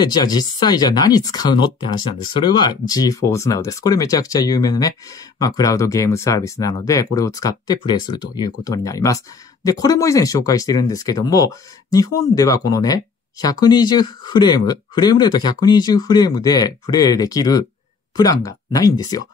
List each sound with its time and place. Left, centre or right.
0.0 s speech: centre